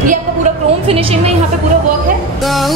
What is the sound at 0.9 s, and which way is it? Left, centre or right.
Speech, centre.